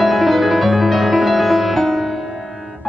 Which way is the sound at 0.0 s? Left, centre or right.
Centre.